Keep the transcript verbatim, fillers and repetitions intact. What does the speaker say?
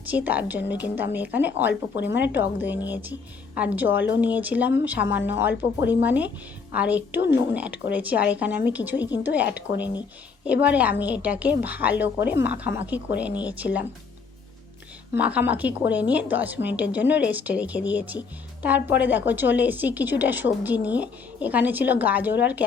তার জন্য কিন্তু আমি এখানে অল্প পরিমাণে টক দই নিয়েছি, আর জলও নিয়েছিলাম সামান্য অল্প পরিমাণে, আর একটু নুন অ্যাড করেছি। আর এখানে আমি কিছুই কিন্তু অ্যাড করিনি। এবারে আমি এটাকে ভালো করে মাখামাখি করে নিয়েছিলাম। মাখামাখি করে নিয়ে দশ মিনিটের জন্য রেস্টে রেখে দিয়েছি। তারপরে দেখো চলে এসেছি কিছুটা সবজি নিয়ে। এখানে ছিল গাজর আর।